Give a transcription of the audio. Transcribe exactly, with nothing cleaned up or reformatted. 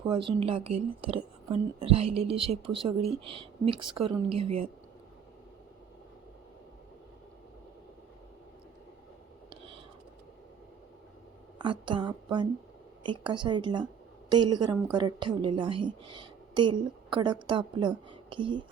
अजून लागेल, तर आपण राहिलेली शेपू सगळी मिक्स करून घेऊयात. आता आपण एका साईडला तेल गरम करत ठेवलेलं आहे. तेल कडक तापलं की.